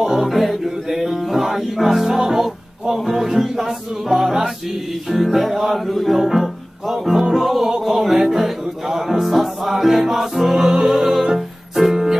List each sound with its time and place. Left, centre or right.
0.0 s music: centre
0.3 s music: centre
5.1 s music: centre
10.7 s music: right